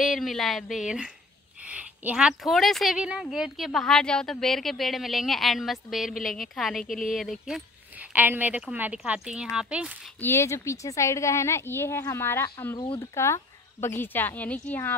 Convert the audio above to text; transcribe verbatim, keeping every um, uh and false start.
बेर मिला है, बेर। यहाँ थोड़े से भी ना गेट के बाहर जाओ तो बेर के पेड़ मिलेंगे एंड मस्त बेर मिलेंगे खाने के लिए। ये देखिए, एंड मैं देखो मैं दिखाती हूँ यहाँ पे, ये जो पीछे साइड का है ना, ये है हमारा अमरूद का बगीचा, यानी कि यहाँ।